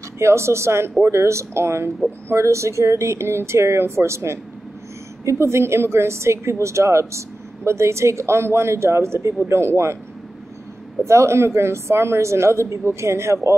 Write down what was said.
He also signed orders on border security and interior enforcement. People think immigrants take people's jobs, but they take unwanted jobs that people don't want. Without immigrants, farmers and other people can't have all